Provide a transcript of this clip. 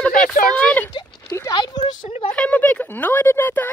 I'm a big fan. He died for us in the back. I'm a big. No, I did not die.